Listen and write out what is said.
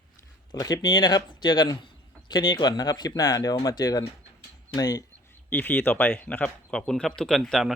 สำหรับคลิปนี้นะครับ เจอกันแค่นี้ก่อนนะครับ คลิปหน้าเดี๋ยวมาเจอกัน ใน EP ต่อไปนะครับ ขอบคุณครับทุกการติดตามนะ